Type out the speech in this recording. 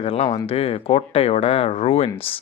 இதெல்லாம் வந்து கோட்டையோட ரூயின்ஸ்.